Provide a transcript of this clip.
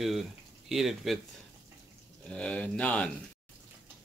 To eat it with naan.